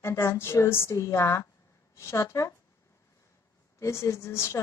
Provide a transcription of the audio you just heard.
And then choose the shutter. This is the